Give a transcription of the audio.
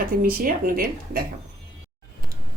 সাথে মিশিয়ে আপনাদের দেখাবো।